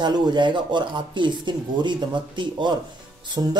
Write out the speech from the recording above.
चालू हो जाएगा और आपकी स्किन गोरी, दमकती और सुंदर।